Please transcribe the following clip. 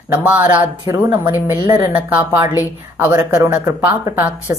ನಮ್ಮ ಆರಾಧ್ಯರು ನಮ್ಮ ನಿಮ್ಮೆಲ್ಲರನ್ನ ಕಾಪಾಡಲಿ. ಅವರ ಕರುಣ ಕೃಪಾ ಕಟಾಕ್ಷ.